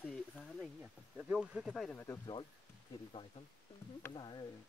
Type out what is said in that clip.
Så här länge. Vi har skickat iväg dig med ett uppdrag till Brighton och lära dig.